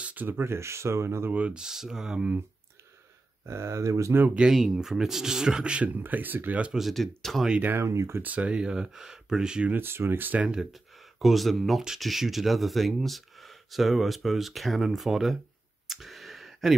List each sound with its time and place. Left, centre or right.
0.0 s a sound: right
0.3 s speech: right
1.5 s speech: centre
3.4 s speech: right
4.5 s speech: centre
5.9 s speech: right
6.9 s speech: centre
7.8 s speech: right
8.2 s speech: right
9.7 s speech: right
10.4 s speech: centre
10.7 s speech: centre
15.9 s a sound: centre